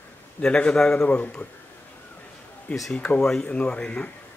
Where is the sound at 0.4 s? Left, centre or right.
Left.